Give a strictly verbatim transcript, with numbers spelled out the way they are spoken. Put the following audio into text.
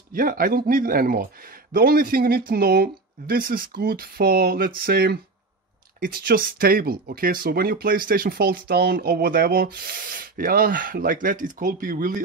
Yeah, I don't need it anymore. The only thing you need to know, this is good for, let's say, it's just stable, okay? So when your PlayStation falls down or whatever, yeah, like that, it could be really